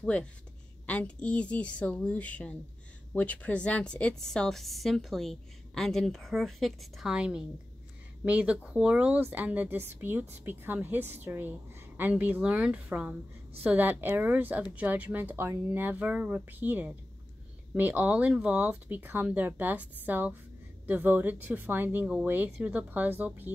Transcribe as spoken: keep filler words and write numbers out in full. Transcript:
Swift and easy solution, which presents itself simply and in perfect timing. May the quarrels and the disputes become history and be learned from, so that errors of judgment are never repeated. May all involved become their best self, devoted to finding a way through the puzzle piece.